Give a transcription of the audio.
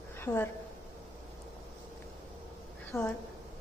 Хьор. Хьор.